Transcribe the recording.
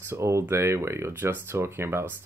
All day where you're just talking about